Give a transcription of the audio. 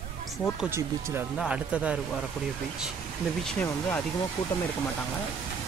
Fort Kochi பீச்சில் இருந்து அடுத்ததாக வரக்கூடிய பீச். இந்த பீச்லேயும் வந்து அதிகமாக கூட்டமே இருக்க மாட்டாங்க.